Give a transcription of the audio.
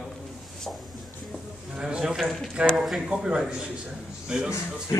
En dan krijgen we ook geen copyright issues, hè? Nee, dat is.